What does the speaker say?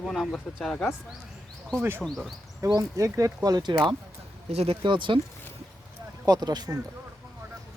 আম গাছের চারা গাছ খুবই সুন্দর এবং এ গ্রেড কোয়ালিটির আম। এই যে দেখতে পাচ্ছেন কতটা সুন্দর।